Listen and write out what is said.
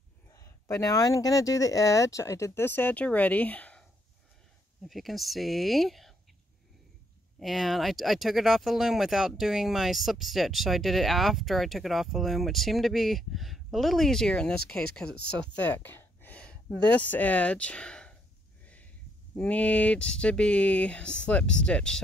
But now I'm going to do the edge. I did this edge already, if you can see. And I took it off the loom without doing my slip stitch. So I did it after I took it off the loom, which seemed to be a little easier in this case because it's so thick. This edge needs to be slip stitched.